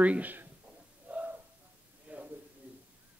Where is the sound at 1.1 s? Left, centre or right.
Right.